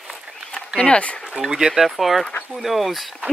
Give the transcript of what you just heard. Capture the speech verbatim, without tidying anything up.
Who knows? Will we get that far? Who knows?